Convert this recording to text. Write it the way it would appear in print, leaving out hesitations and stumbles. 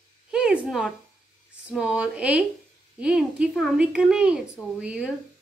He is not small a. ये इनकी family का नहीं है. So we will